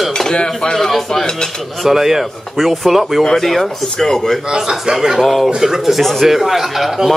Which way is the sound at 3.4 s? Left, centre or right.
Centre.